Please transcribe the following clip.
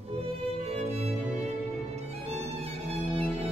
(no speech)